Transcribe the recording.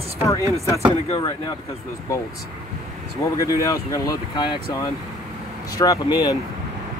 As far in as that's going to go right now because of those bolts. So what we're going to do now is we're going to load the kayaks on, strap them in.